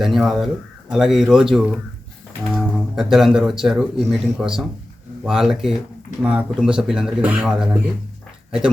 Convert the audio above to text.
ధన్యవాదాలు. అలాగే ఈరోజు పెద్దలందరూ వచ్చారు ఈ మీటింగ్ కోసం. వాళ్ళకి మా కుటుంబ సభ్యులందరికీ ధన్యవాదాలండి. అయితే.